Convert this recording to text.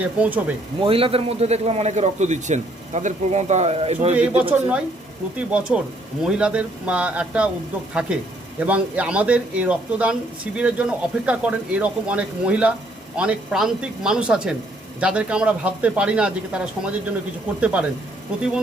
পৌঁছবে। মহিলাদের মধ্যে দেখলাম অনেকে রক্ত দিচ্ছেন, তাদের প্রবণতা এভাবে শুধু এই বছর নয়, প্রতি বছর মহিলাদের একটা উদ্যোগ থাকে এবং আমাদের এই রক্তদান শিবিরের জন্য অপেক্ষা করেন এরকম অনেক মহিলা, অনেক প্রান্তিক মানুষ আছেন যাদেরকে আমরা ভাবতে পারি না যে তারা সমাজের জন্য কিছু করতে পারেন। প্রতিবন্ধী।